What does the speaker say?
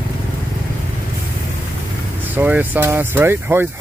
Soy sauce, right?